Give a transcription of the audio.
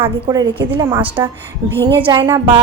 আগে করে রেখে দিলে মাছটা ভেঙে যায় না বা।